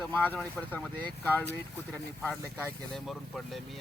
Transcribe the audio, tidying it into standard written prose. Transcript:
महाजनवाडी परिसरामध्ये काळवीट कुत्र्यांनी फाडले, काय केलंय, मरून पडले. मी.